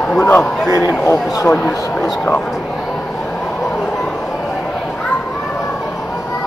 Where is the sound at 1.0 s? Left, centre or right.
Left.